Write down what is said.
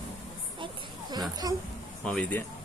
Nah, mau video.